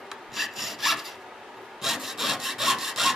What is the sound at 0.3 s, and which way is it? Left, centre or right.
Sawing, centre.